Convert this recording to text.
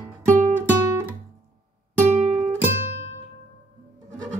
(no speech)